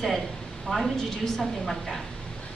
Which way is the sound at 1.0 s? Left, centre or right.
Centre.